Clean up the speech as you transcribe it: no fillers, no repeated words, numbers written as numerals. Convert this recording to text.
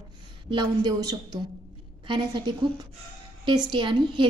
लावून देऊ शकतो. खाण्यासाठी खूप टेस्टी आणि हेल्दी.